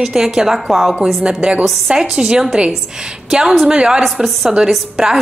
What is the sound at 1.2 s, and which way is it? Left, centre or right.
A woman's voice, right.